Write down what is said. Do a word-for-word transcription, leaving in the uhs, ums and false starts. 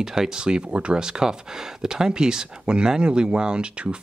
Tight sleeve or dress cuff. The timepiece, when manually wound to